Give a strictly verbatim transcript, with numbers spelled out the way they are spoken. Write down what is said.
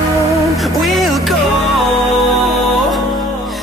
We'll go.